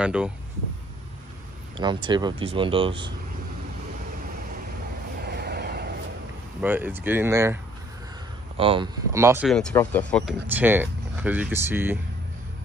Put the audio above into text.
Handle, and I'm tape up these windows. But it's getting there. I'm also gonna take off the fucking tint because you can see.